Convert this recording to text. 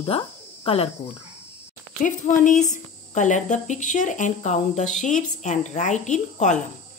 The color code. Fifth one is color the picture and count the shapes and write in column.